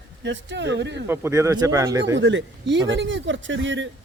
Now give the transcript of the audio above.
Just ഒരു ഇപ്പൊ പുതിയത് വെച്ച പാനൽ ഇത്. മുതൽ ഈവനിങ് കുറച്ച് ചെറിയൊരു.